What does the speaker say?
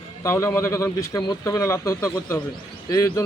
তাহলে আমাদেরকে ধরুন বিষ খেয়ে মরতে হবে, না আত্মহত্যা করতে হবে। এই জন্য।